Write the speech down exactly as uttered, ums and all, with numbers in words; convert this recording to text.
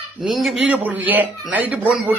நீங்க வீடியோ போடுறீங்க, night phone போட்டு.